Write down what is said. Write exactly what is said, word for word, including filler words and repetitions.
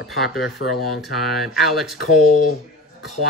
Popular for a long time. Alex Cole,